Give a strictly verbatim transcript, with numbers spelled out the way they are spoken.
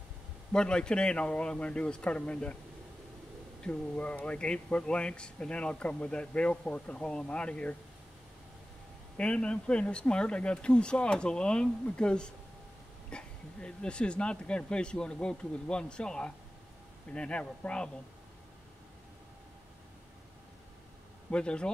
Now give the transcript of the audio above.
But like today now, all I'm gonna do is cut them into to, uh, like eight foot lengths, and then I'll come with that bale fork and haul them out of here. And I'm kind of smart. I got two saws along because this is not the kind of place you wanna go to with one saw and then have a problem. But there's a